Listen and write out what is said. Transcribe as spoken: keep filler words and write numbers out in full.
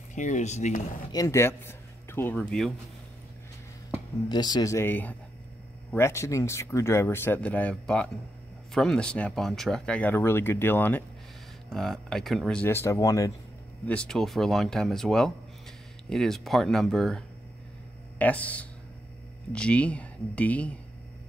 Here's the in-depth tool review. This is a ratcheting screwdriver set that I have bought from the Snap-on truck. I got a really good deal on it. Uh, I couldn't resist. I've wanted this tool for a long time as well. It is part number S G D.